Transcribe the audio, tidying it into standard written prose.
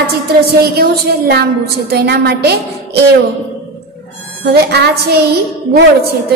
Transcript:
આ ચિત્ર છે એ કેવું છે? લાંબુ છે, તો એના માટે એરો. હવે આ છે એ ગોળ છે, તો